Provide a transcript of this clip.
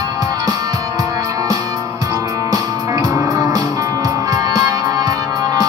(no speech)